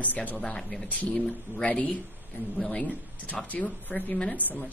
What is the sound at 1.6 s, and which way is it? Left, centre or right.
Speech, left.